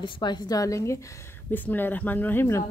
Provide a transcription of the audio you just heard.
Spices डालेंगे। बिस्मिल्लाहिर्रहमानिर्रहीम।